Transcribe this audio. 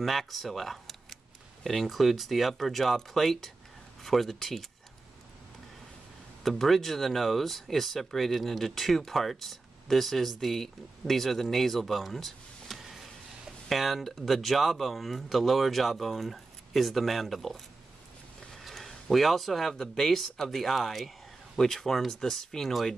Maxilla. It includes the upper jaw plate for the teeth. The bridge of the nose is separated into two parts. These are the nasal bones. And the jawbone, the lower jawbone, is the mandible. We also have the base of the eye, which forms the sphenoid.